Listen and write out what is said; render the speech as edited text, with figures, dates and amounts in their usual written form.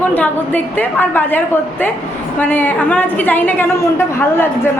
এখন ঠাকুর দেখতে আর বাজার করতে, মানে আমার আজকে জানি না কেন মনটা ভালো লাগছে না।